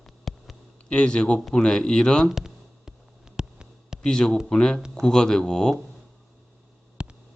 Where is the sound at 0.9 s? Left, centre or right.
Centre.